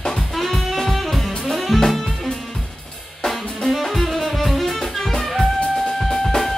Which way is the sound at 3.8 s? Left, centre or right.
Centre.